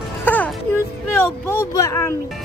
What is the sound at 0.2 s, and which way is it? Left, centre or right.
Music, centre.